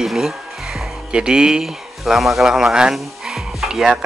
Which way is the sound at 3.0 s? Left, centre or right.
Centre.